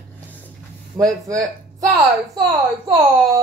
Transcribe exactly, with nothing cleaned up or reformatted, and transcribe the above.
Wait for it. Five, five, five.